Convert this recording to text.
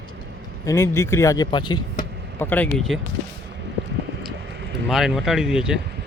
એની જ દીકરી આજે પાછી પકડાઈ ગઈ છે, મારીને વટાડી દે છે.